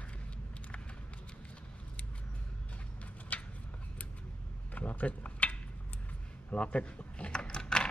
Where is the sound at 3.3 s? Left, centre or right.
Left.